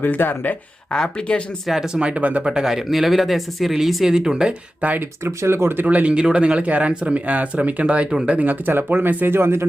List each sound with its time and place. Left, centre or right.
0.0 s speech: left
0.9 s speech: centre
1.6 s speech: centre
2.0 s speech: right
2.4 s speech: centre
2.6 s speech: centre
5.2 s speech: right
5.8 s speech: right
6.1 s speech: centre; by 9.6 s right